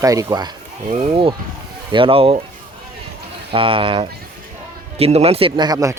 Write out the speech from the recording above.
ล้ดีกว่า โอ้ เดี๋ยวเรา กินตรงนั้นเสร็จนะครับนะ